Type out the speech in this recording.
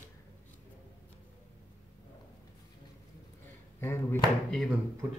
And we can even put